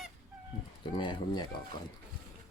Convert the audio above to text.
ตัวแม่ผมแยกออกก่อน